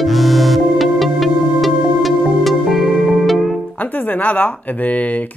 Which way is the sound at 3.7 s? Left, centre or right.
Left.